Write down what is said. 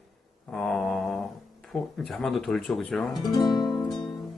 이제 한 번 더 돌죠, 그죠?